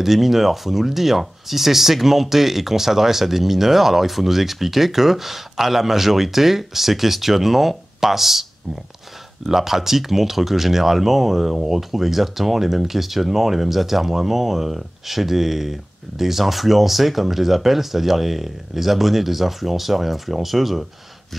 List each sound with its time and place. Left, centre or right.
0.0 s speech: centre
9.5 s speech: centre